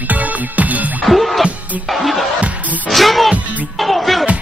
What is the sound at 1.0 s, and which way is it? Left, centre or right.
Music, centre.